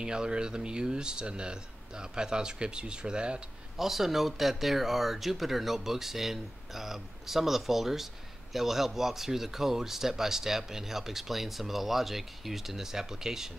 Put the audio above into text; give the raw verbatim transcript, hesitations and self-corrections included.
Algorithm used and the uh, Python scripts used for that. Also note that there are Jupyter notebooks in uh, some of the folders that will help walk through the code step by step and help explain some of the logic used in this application.